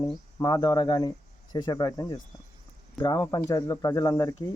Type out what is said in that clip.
మా ద్వారా కానీ చేసే ప్రయత్నం చేస్తాం. గ్రామ పంచాయతీలో ప్రజలందరికీ.